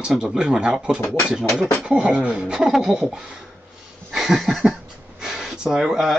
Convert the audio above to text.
In terms of lumen output or wattage, Nigel. So